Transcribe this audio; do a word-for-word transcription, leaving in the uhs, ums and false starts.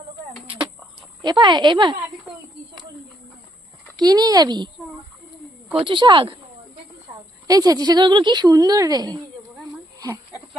এবার এবার কি নিয়ে যাবি? কচু শাক। এই ছেঁচি শাকগুলো কি সুন্দর রে। হ্যাঁ।